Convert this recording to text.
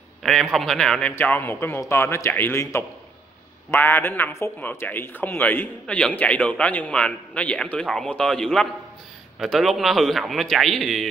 Anh em không thể nào anh em cho một cái motor nó chạy liên tục 3 đến 5 phút mà chạy không nghỉ, nó vẫn chạy được đó, nhưng mà nó giảm tuổi thọ motor dữ lắm. Rồi tới lúc nó hư hỏng, nó cháy thì.